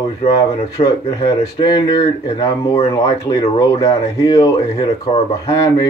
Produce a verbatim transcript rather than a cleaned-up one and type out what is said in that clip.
Was driving a truck that had a standard, and I'm more than likely to roll down a hill and hit a car behind me.